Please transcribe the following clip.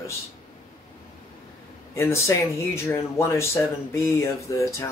In the Sanhedrin 107b of the